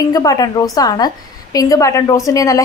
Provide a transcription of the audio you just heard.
Pink button rose ആണ്. Pink button റോസിന്റെ നല്ല